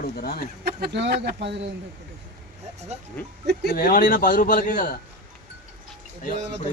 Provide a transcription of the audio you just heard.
అడుగుతారా? నువ్వేమడిగినా 10 రూపాయలకే కదా. అయ్యో, ఇప్పుడు.